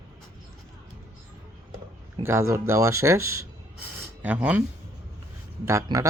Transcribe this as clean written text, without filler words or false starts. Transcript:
গাজর দেওয়া শেষ, এখন ঢাকনাটা।